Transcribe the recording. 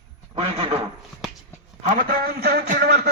पुढील चेंडू हा मात्र उंच उंच चेंडू मारतो.